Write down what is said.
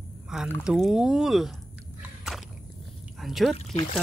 Mantul. Lanjut kita